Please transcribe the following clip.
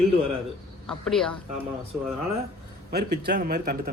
Yield வராது. அப்படியா? ஆமாம். ஸோ அதனால் இந்த மாதிரி பிச்சா இந்த மாதிரி தண்டு.